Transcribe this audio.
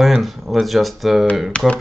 Let's just copy.